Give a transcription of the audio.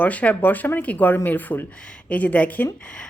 বর্ষা মানে কি গরমের ফুল। এই যে দেখেন।